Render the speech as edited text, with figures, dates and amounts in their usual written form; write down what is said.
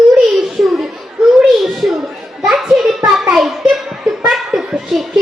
কুড়ি সুর কুড়ি সুর, গাছের পাতায় টুপ টুপা টুপ।